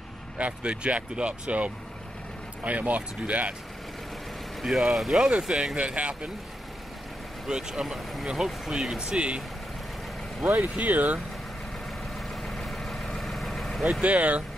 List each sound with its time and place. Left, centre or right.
0.4 s speech: right
4.6 s speech: centre
5.8 s speech: right
7.4 s speech: centre
10.6 s speech: right
12.2 s vehicle: centre
14.0 s speech: right